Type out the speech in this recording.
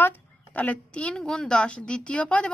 তাহলে 3 গুণ 10 দ্বিতীয় পদ।